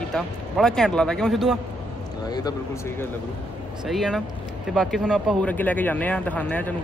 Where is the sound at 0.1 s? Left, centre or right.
Centre.